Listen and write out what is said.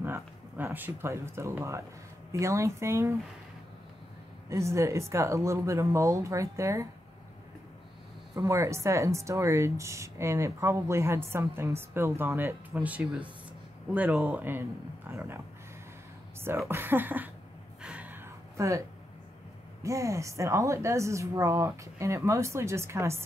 No, she plays with it a lot. The only thing is that it's got a little bit of mold right there from where it sat in storage, and it probably had something spilled on it when she was little, and I don't know. So, but yes, and all it does is rock, and it mostly just kind of